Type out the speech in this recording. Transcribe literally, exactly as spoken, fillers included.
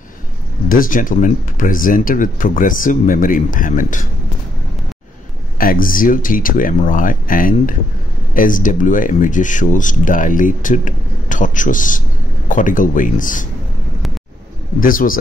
This gentleman presented with progressive memory impairment. Axial T two M R I and S W I images shows dilated tortuous cortical veins. This was